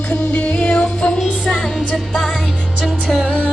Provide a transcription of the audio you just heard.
คนเดียวฟุ้งซ่านจะตายจนเธอ